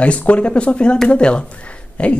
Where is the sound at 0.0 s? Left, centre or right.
Left.